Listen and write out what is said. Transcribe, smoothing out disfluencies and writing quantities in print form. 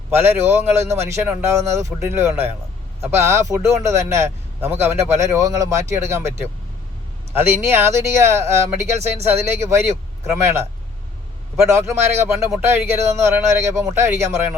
പല രോഗങ്ങളും ഇന്ന് മനുഷ്യനുണ്ടാകുന്നത് ഫുഡിൽ കൊണ്ടാണ്. അപ്പോൾ ആ ഫുഡ് കൊണ്ട് തന്നെ നമുക്ക് അവൻ്റെ പല രോഗങ്ങളും മാറ്റിയെടുക്കാൻ പറ്റും. അത് ഇനി ആധുനിക മെഡിക്കൽ സയൻസ് അതിലേക്ക് വരും ക്രമേണ. ഇപ്പോൾ ഡോക്ടർമാരൊക്കെ പണ്ട് മുട്ട കഴിക്കരുതെന്ന് പറയണവരൊക്കെ ഇപ്പോൾ മുട്ട കഴിക്കാൻ പറയണ.